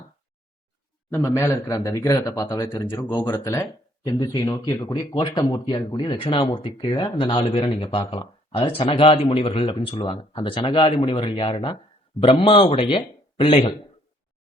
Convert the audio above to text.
நம்ம மேல இருக்கிற அந்த விக்கிரகத்தை பார்த்தாவே தெரிஞ்சிடும். கோபுரத்துல தென்திசையை நோக்கி இருக்கக்கூடிய கோஷ்டமூர்த்தியா இருக்கக்கூடிய தட்சிணாமூர்த்தி கீழே அந்த 4 பேரை நீங்க பார்க்கலாம். அதாவது சனகாதி முனிவர்கள் அப்படின்னு சொல்லுவாங்க. அந்த சனகாதி முனிவர்கள் யாருன்னா பிரம்மாவுடைய பிள்ளைகள்.